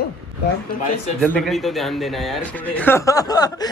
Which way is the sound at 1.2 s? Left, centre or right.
Centre.